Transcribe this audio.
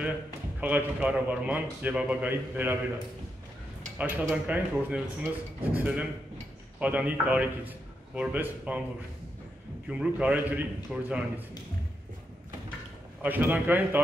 Քաղաքի կառավարման եւ ապագայի վերաբերյալ։ Աշխատանքային գործունեությունս սկսել եմ պատանի տարիքից, որպես բանվոր, Գյումրու գարեջրի գործարանից։ Աշխատանքային։